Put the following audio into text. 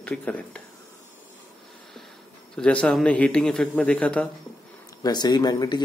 Current. तो जैसा हमने हीटिंग इफेक्ट में देखा था वैसे ही मैग्नेटिक।